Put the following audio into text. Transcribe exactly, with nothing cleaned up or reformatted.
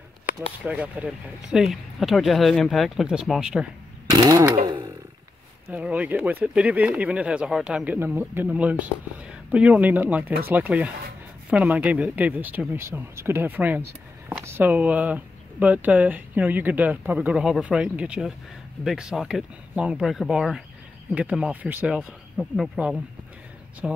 Let's drag out that impact. See, I told you I had an impact. Look at this monster. That'll really get with it. But even it has a hard time getting them, getting them loose. But you don't need nothing like this. Luckily, a friend of mine gave, gave this to me, so it's good to have friends. So, uh, but, uh, you know, you could uh, probably go to Harbor Freight and get you a, a big socket, long breaker bar, and get them off yourself. No, no problem. So.